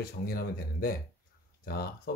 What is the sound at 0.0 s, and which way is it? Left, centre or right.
Speech, left.